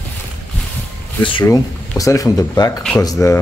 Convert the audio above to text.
This room, we're starting from the back because the